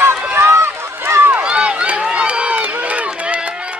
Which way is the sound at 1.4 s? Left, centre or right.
Right.